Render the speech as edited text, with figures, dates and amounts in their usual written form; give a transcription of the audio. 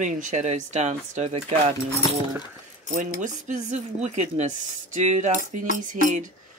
Moonshadows danced over garden and wall, when whispers of wickedness stirred up in his head.